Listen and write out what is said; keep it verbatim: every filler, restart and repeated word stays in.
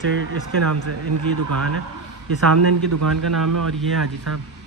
इसके नाम से इनकी दुकान है, ये सामने इनकी दुकान का नाम है। और ये हाजी साहब।